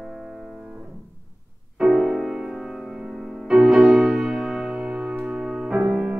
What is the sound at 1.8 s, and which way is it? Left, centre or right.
Music, centre.